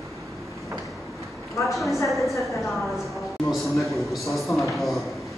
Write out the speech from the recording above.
Hoće li sve te crte nalaze? Imao sam nekoliko sastanaka.